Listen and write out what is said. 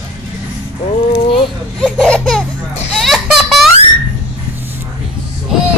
Oh.